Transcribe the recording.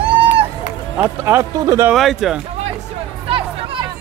Оттуда давайте. Давай еще раз. Так, вставай.